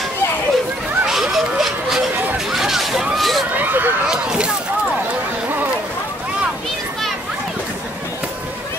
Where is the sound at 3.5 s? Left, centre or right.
Right.